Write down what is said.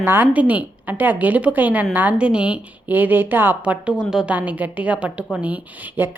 నాందిని అంటే ఆ గెలుపుకైన నాందిని ఏదైతే ఆ పట్టు ఉందో దాన్ని గట్టిగా పట్టుకొని.